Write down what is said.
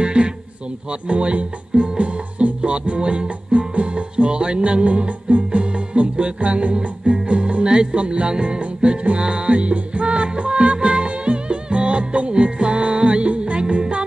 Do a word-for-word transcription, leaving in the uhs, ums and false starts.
សុំថតមួយ សុំថតមួយ ឈរឲ្យនឹង កុំធ្វើខឹង ណែសំឡឹងទៅឆ្ងាយ ថតធ្វើអ្វី ថតទុងផ្សាយ តិច។